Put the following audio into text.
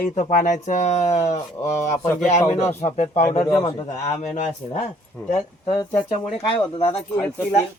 इथं पाण्याचं आपण जे अमिनो सफेद पावडर. सफेद पावडर जे म्हणतो, अमिनो ॲसिड, हा, तर त्याच्यामुळे काय होतं दादा की हे खालचं.